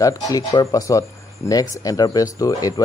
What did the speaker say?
তাত ক্লিক কৰাৰ পাছত নেক্সট এণ্টাৰপেজটো এইটো।